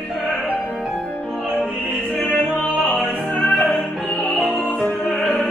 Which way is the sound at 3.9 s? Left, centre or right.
Centre.